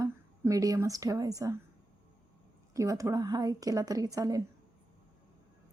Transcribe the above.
मीडियमच ठेवायचा किंवा थोडा हाय केला तरी चालेल.